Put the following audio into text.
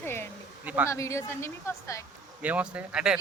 చేయండి. నా వీడియోస్ అన్ని మీకు వస్తాయి. ఏమొస్తాయి అంటే?